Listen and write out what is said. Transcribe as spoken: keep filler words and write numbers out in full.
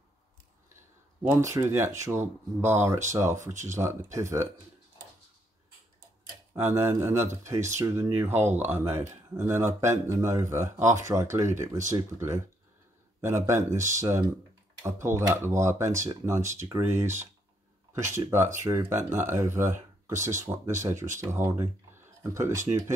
One through the actual bar itself, which is like the pivot, and then another piece through the new hole that I made. And then I bent them over after I glued it with super glue. Then I bent this, um, I pulled out the wire, bent it ninety degrees, pushed it back through, bent that over, because this one, this edge was still holding, and put this new piece.